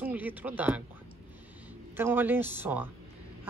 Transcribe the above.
1 litro d'água. Então, olhem só.